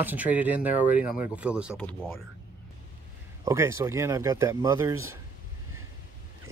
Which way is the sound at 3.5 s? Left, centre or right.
Centre.